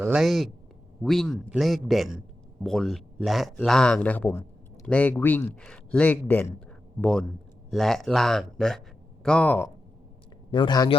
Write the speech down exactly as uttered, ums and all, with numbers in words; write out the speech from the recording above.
เลขวิ่งเลขเด่นบนและล่างนะครับผมเลขวิ่งเลขเด่นบนและล่างนะก็ แนวทาง